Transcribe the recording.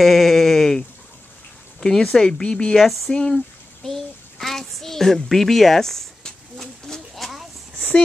Hey. Can you say BBS scene? B S C. BBS. B B S.